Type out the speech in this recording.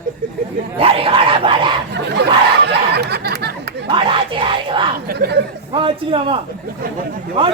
இறங்கி வாடா, வாடா. வாடா இங்க. வாடா, இறங்கி வா. வா, வச்சுக்கலாம் வா.